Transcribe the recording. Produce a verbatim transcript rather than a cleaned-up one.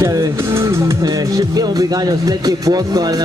E, szybkiemu bieganiu leci błotko, ale